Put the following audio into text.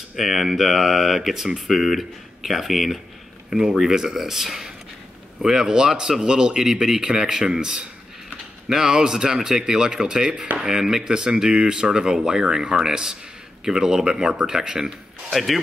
And get some food, caffeine, and we'll revisit this. We have lots of little itty bitty connections. Now is the time to take the electrical tape and make this into sort of a wiring harness. Give it a little bit more protection. I do